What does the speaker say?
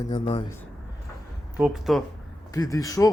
Навіть. Тобто підійшов.